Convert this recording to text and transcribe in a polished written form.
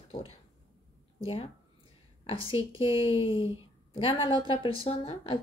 ¿Ya? Así que gana la otra persona.